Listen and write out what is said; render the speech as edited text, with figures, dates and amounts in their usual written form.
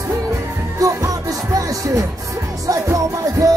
Go out and smash it. Like oh my God.